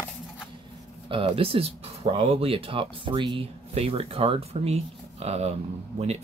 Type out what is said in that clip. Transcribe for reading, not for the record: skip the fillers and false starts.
This is probably a top 3 favorite card for me. When it